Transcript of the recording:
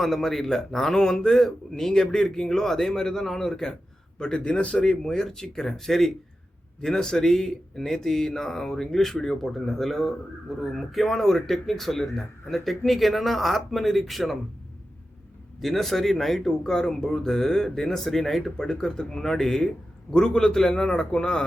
அந்த மாதிரி இல்லை. நானும் வந்து நீங்கள் எப்படி இருக்கீங்களோ அதே மாதிரி தான் நானும் இருக்கேன். பட் தினசரி முயற்சிக்கிறேன். சரி, தினசரி நேத்தி நான் ஒரு இங்கிலீஷ் வீடியோ போட்டிருந்தேன். அதில் ஒரு முக்கியமான ஒரு டெக்னிக் சொல்லியிருந்தேன். அந்த டெக்னிக் என்னென்னா ஆத்ம நிரீக்ஷணம். தினசரி நைட்டு உட்காரும் பொழுது, தினசரி நைட்டு படுக்கிறதுக்கு முன்னாடி குருகுலத்தில் என்ன நடக்கும்னா,